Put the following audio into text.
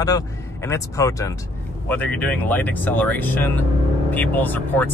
And it's potent. Whether you're doing light acceleration, people's report.